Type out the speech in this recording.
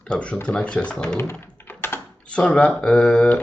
Tabii şunu tırnak içerisine alalım. Sonra